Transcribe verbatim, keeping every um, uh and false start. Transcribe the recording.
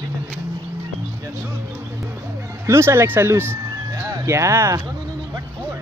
Loose, Alexa, loose. Yeah.